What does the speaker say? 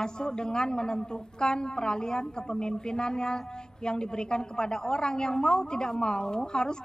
Masuk dengan menentukan peralihan kepemimpinannya yang diberikan kepada orang yang mau tidak mau harus.